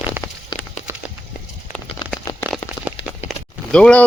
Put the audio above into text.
দৌড়াও।